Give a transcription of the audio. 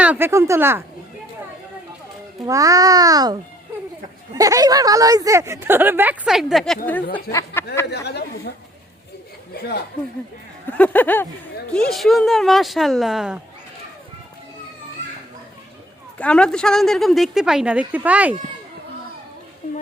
পেখম তোলা। ওয়াও, এইবার ভালো হয়েছে। তোর ব্যাক সাইড দেখা। কি সুন্দর, মাশাআল্লাহ। আমরা তো সাধারণত এরকম দেখতে পাই না, দেখতে পাই?